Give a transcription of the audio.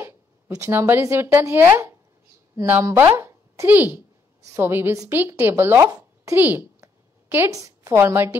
Which number is written here? Number 3. So we will speak table of 3. Kids, for